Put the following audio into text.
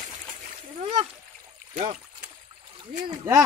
Ya. Ya.